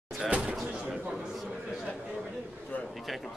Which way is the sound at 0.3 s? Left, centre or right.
Right.